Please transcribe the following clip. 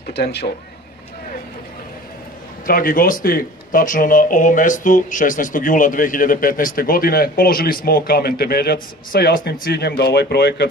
Potential. Dragi gosti, tačno na ovom mestu 16. jula 2015. godine položili smo kamen temeljac sa jasnim ciljem da ovaj projekat